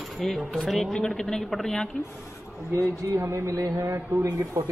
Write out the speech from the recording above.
ये सर एक टिकट कितने की पड़ रही है यहाँ की? ये जी हमें मिले हैं 2 रिंगिट 40।